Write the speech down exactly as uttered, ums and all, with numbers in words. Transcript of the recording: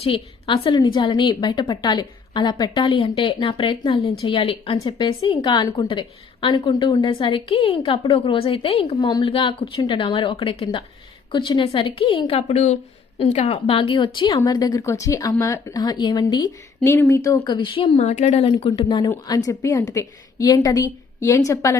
అసలు నిజాలని బయట పెట్టాలి. అలా పెట్టాలి అంటే నా ప్రయత్నాలు నేను చెయ్యాలి అని చెప్పేసి ఇంకా అనుకుంటుంది. అనుకుంటూ ఉండేసరికి ఇంకా అప్పుడు ఒక రోజైతే ఇంకా మామూలుగా కూర్చుంటాడు అమర్ ఒకడే కింద. కూర్చునేసరికి ఇంకా అప్పుడు ఇంకా బాగి వచ్చి అమర్ దగ్గరకు వచ్చి, అమర్, ఏమండి, నేను మీతో ఒక విషయం మాట్లాడాలనుకుంటున్నాను అని చెప్పి అంటది. ఏంటది, ఏం చెప్పాలి?